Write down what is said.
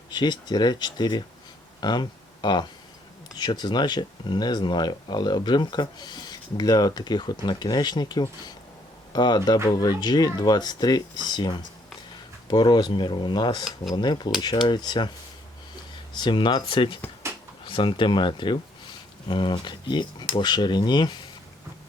6-4 А. Що це значить, не знаю. Але обжимка для таких от накінечників AWG 23.7. По розміру у нас вони получаються 17 сантиметрів. От, і по ширині.